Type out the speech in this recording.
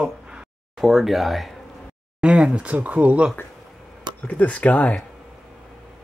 Poor guy. Man, it's so cool. Look. Look at the sky.